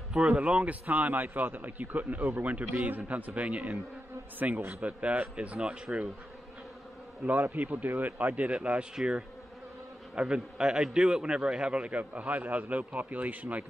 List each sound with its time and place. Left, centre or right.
0.1 s a man's voice: centre
7.2 s a man's voice: right